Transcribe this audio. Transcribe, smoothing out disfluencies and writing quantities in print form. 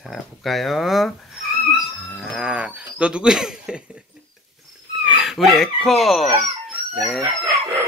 자, 볼까요? 자, 너 누구야? 우리 에코. 네.